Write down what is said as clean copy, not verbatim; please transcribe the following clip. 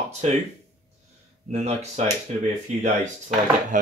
Two. And then, like I say, it's going to be a few days till I get her.